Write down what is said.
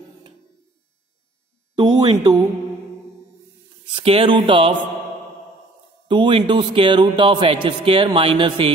2 into square root of 2 into square root of h square minus a.